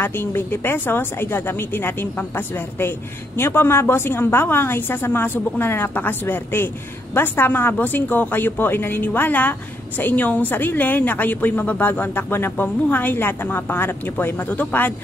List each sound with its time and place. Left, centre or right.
0.0 s speech: left